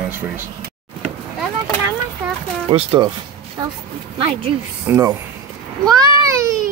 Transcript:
Ass face. Dada, can I have my stuff now? What stuff? My juice. No. Why?